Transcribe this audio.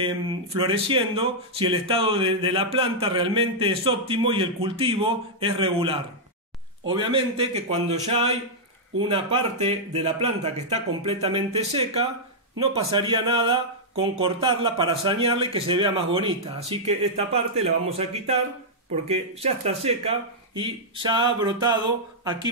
floreciendo, si el estado de la planta realmente es óptimo y el cultivo es regular. Obviamente que cuando ya hay una parte de la planta que está completamente seca, no pasaría nada con cortarla para sanearla y que se vea más bonita. Así que esta parte la vamos a quitar porque ya está seca y ya ha brotado aquí.